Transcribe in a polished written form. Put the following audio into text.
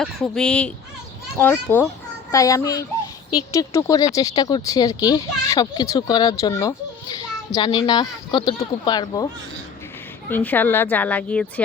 খুবই অল্প, তাই আমি একটু একটু করে চেষ্টা করছি আর কি সব কিছু করার জন্য। জানি না কতটুকু পারবো, ইনশাল্লাহ যা লাগিয়েছি।